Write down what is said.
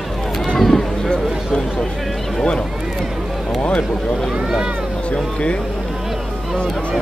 Puntos. Pero bueno, vamos a ver, porque ahora la información que